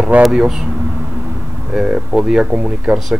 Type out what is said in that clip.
Radios podía comunicarse.